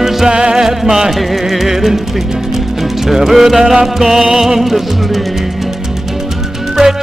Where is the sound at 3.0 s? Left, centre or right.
Centre.